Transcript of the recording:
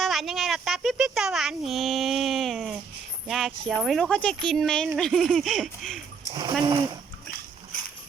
าหวานยังไงหลับตาปิ๊บปิ๊บตาหวานนี่ หญ้าเขียวไม่รู้เขาจะกินไหม มัน